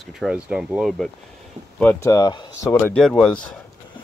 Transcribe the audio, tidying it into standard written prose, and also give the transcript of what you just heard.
Can try this down below, but so what I did was